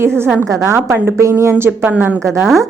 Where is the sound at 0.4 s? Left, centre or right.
Right.